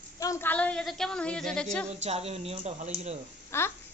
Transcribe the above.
কেমন কালো হয়ে গেছে, কেমন হয়ে গেছে দেখছো? বলছে আগে নিয়মটা ভালোই ছিল। হ্যাঁ।